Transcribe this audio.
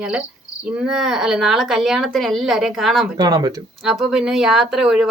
ഇന്ന് അല്ല നാളെ കല്യാണത്തിന് എല്ലാവരെയും കാണാൻ പറ്റും. അപ്പൊ പിന്നെ യാത്ര.